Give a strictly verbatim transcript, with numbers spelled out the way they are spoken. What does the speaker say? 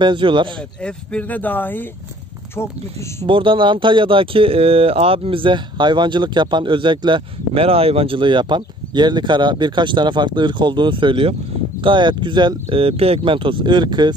Benziyorlar. Evet, F birde dahi çok müthiş. Buradan Antalya'daki e, abimize hayvancılık yapan, özellikle mera hayvancılığı yapan yerli kara birkaç tane farklı ırk olduğunu söylüyor. Gayet güzel e, Piemontes ırkı.